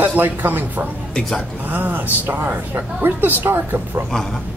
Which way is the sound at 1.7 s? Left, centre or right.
Right.